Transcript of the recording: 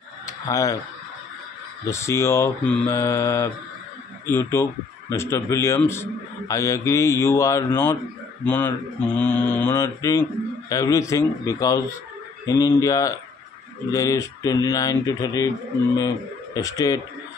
Hi, the CEO of YouTube, Mr. Williams. I agree you are not monitoring everything because in India there is 29 to 30 state.